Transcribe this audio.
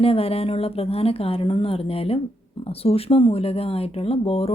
വരാനുള്ള പ്രധാന കാരണം എന്ന് പറഞ്ഞാൽ സൂക്ഷ്മ മൂലകമായിട്ടുള്ള ബോറോൺ.